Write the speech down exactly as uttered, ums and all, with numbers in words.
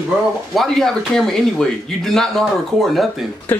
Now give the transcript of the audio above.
Bro, why do you have a camera anyway? You do not know how to record nothing. Cause